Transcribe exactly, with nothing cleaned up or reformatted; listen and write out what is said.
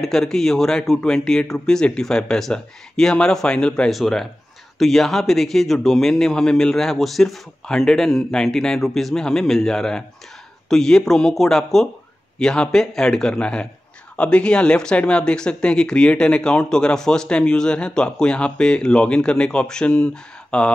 करके ये हो रहा है two twenty eight rupees eighty five पैसा। ये हमारा फाइनल प्राइस हो रहा है। तो यहाँ पे देखिए जो डोमेन नेम हमें मिल रहा है वो सिर्फ hundred and ninety nine rupees में हमें मिल जा रहा है। तो ये प्रोमो कोड आपको यहाँ पे ऐड करना है। अब देखिए यहाँ लेफ्ट साइड में आप देख सकते हैं कि create an account. तो अगर आप first time user हैं तो आपको यहाँ पे लॉगिन करने का ऑप्शन।